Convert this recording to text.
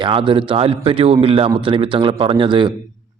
യാതൊരു താല്പര്യവുമില്ല. മുത്തുനബി തങ്ങൾ പറഞ്ഞത്.